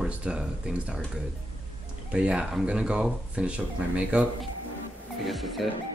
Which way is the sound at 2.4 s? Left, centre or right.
Centre.